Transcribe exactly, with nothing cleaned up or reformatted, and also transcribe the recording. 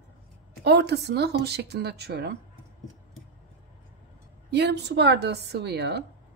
Ortasını havuz şeklinde açıyorum. Yarım su bardağı sıvı yağ.